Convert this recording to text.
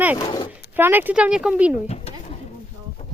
Franek, ty tam nie kombinuj.